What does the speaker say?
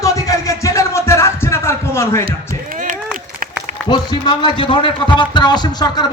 অধিকারীকে জেলের মধ্যে রাখছে না, তার প্রমাণ হয়ে যাচ্ছে। পশ্চিমবাংলায় যে ধরনের কথাবার্তা অসীম সরকার।